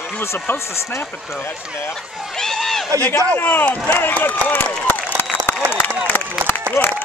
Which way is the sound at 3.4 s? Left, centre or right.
Left.